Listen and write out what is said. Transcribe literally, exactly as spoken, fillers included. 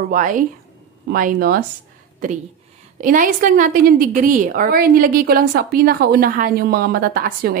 Y minus three. Inayos lang natin yung degree or nilagay ko lang sa pinakaunahan yung mga matataas yung